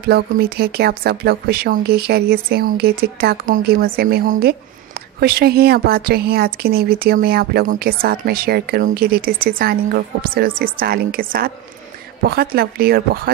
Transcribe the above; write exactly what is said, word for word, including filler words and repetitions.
लोग उम्मीद है कि आप सब लोग खुश होंगे, खैरियत से होंगे, ठीक ठाक होंगे, मज़े में होंगे, खुश रहें, आबाद रहें। आज की नई वीडियो में आप लोगों के साथ मैं शेयर करूंगी लेटेस्ट डिज़ाइनिंग और ख़ूबसूरत सी स्टाइलिंग के साथ बहुत लवली और बहुत।